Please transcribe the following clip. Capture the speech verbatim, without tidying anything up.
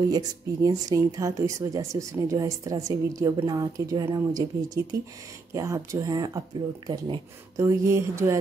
Experience नहीं था, तो इस वजह से उसने जो है इस तरह से वीडियो बना के जो है ना मुझे भेजी थी कि आप जो है अपलोड कर लें। तो ये जो है।